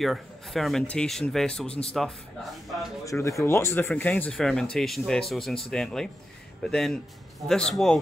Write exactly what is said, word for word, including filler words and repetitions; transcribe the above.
Your fermentation vessels and stuff. It's really cool. Lots of different kinds of fermentation vessels, incidentally. But then this wall